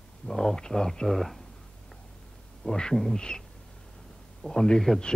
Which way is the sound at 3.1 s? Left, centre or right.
Left.